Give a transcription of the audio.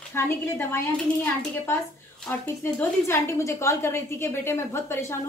खाने के लिए दवाइयाँ भी नहीं है आंटी के पास। और पिछले 2 दिन से आंटी मुझे कॉल कर रही थी कि बेटे मैं बहुत परेशान हूँ।